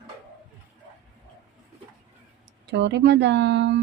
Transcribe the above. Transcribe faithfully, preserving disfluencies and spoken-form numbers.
Sorry, madam.